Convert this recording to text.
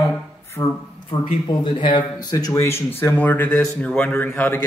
For people that have situations similar to this and you're wondering how to get